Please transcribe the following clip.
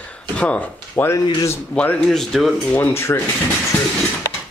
Huh. Why didn't you just do it in one trick?